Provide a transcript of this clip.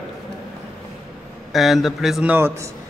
And please note,